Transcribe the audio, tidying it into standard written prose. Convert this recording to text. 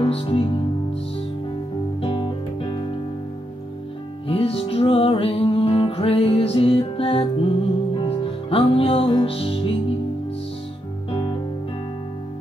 Streets. He's drawing crazy patterns on your sheets.